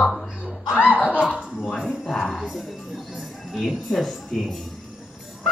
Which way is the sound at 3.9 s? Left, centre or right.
Centre.